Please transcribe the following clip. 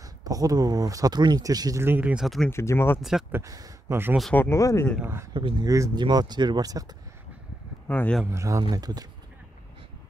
Походу, сотрудниктер, шетелден келген сотрудниктер демалатын сияқты. Мына жұмыс орны ғой, әрине, өзінің демалатын жері бар сияқты. А, иә, мына жанын айтып отырмын.